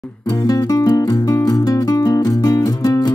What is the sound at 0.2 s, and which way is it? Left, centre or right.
Music, left.